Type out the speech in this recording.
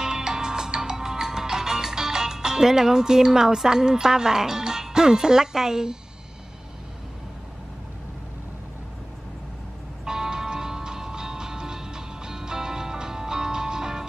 Đây là con chim màu xanh pha vàng, xanh lá cây.